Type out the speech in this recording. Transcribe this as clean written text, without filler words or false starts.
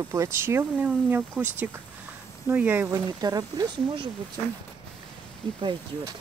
Плачевный у меня кустик, но я его не тороплюсь, может быть, он и пойдет.